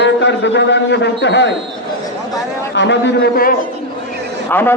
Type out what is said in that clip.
তার বেদনা নিয়ে বলতে হয়, আমাদের মতো।